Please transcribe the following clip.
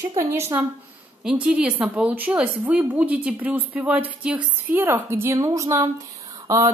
Вообще, конечно, интересно получилось. Вы будете преуспевать в тех сферах, где нужно.